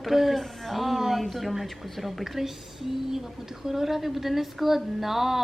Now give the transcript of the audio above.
Професійний зйомочку зробить. Красиво буде, хореографія буде не складна.